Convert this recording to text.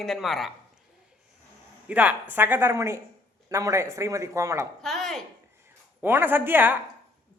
നെന്മാറ. ഇതാ സഹധർമ്മിണി നമ്മുടെ ശ്രീമതി കോമളം. ഹായ്. ഓണസദ്യ.